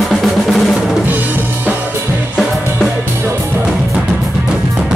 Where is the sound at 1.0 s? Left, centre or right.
Right.